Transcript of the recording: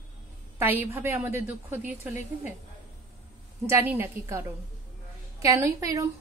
তাই এভাবে আমাদের দুঃখ দিয়ে চলে গেলে? জানি না কি কারণ, কেনই বা এরম।